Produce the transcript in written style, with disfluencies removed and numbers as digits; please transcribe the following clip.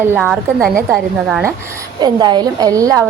എല്ലാവർക്കും തന്നെ തരുന്നതാണ്. എന്തായാലും എല്ലാവരും.